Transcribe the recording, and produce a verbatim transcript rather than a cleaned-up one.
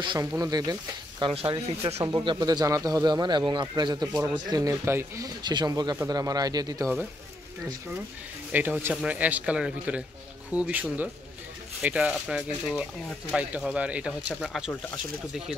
সম্পূর্ণ দেখবেন, কারণ শাড়ির ফিচার সম্পর্কে আপনাদের জানাতে হবে আমার, এবং আপনারা যাতে পরবর্তীতে নেন তাই সে সম্পর্কে আপনাদের আমার আইডিয়া দিতে হবে। এটা হচ্ছে আপনার অ্যাশ কালারের ভিতরে, খুবই সুন্দর। এটা আপনার কিন্তু পাইপটা হবে। আর এটা হচ্ছে আপনার আঁচলটা, আঁচলটা একটু দেখিয়ে।